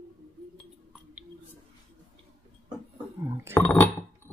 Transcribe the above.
Okay.